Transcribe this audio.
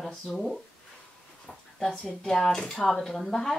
Das so, dass wir da die Farbe drin behalten.